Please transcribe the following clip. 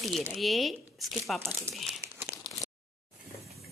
ये रहा, ये इसके पापा के लिए।